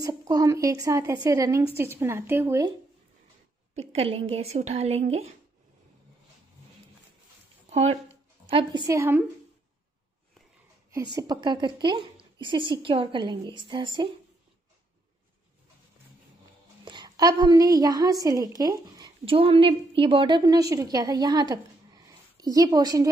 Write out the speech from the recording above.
सबको हम एक साथ ऐसे रनिंग स्टिच बनाते हुए पिक कर लेंगे, ऐसे उठा लेंगे। और अब इसे हम ऐसे पक्का करके इसे सिक्योर कर लेंगे इस तरह से। अब हमने यहाँ से लेके जो हमने ये बॉर्डर बनाना शुरू किया था यहाँ तक ये पोर्शन जो